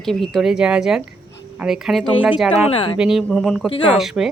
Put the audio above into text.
ভিতরে যাওয়া যাক। আর এখানে তোমরা যারা ত্রিবেণী ভ্রমণ করতে আসবে।